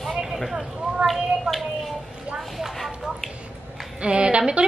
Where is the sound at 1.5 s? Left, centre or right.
Centre.